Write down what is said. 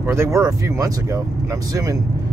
Or they were a few months ago, and I'm assuming